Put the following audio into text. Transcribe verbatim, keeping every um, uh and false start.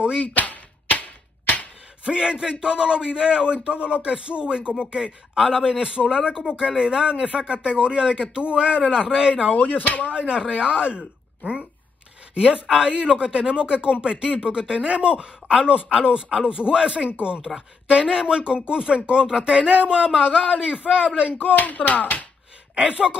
Todita. Fíjense en todos los videos, en todo lo que suben, como que a la venezolana como que le dan esa categoría de que tú eres la reina. Oye, esa vaina es real. ¿Mm? Y es ahí lo que tenemos que competir, porque tenemos a los, a los, a los jueces en contra, tenemos el concurso en contra, tenemos a Magali Feble en contra. Eso.